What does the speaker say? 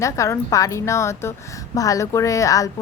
না, কারণ পারি না অত ভালো করে আলপনা।